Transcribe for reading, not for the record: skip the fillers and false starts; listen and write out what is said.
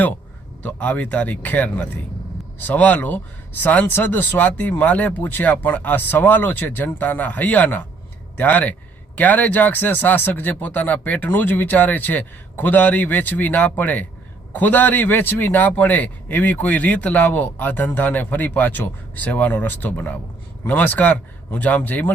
તો આવી તારી ખેર નથી. સવાલો સાંસદ સ્વાતિ માલે પૂછ્યા, પણ આ સવાલો છે જનતાના હૈયાના. ત્યારે ક્યારે જાગશે શાસક જે પોતાના પેટનું જ વિચારે છે? ખુદારી વેચવી ના પડે, ખુદારી વેચવી ના પડે એવી કોઈ રીત લાવો. આ ધંધાને ફરી પાછો સેવાનો રસ્તો બનાવો. નમસ્કાર, હું જામ જયમલ.